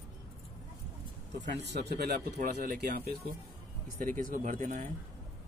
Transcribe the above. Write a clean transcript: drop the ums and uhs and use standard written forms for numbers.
तो फ्रेंड्स सबसे पहले आपको थोड़ा सा लेके यहाँ पे इसको इस तरीके से इसको भर देना है।